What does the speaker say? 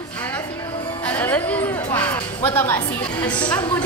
I love you. I love you. Mau tau gak sih? Tadi tuh kan gue.